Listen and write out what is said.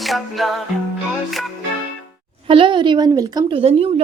Hello everyone, welcome to the new.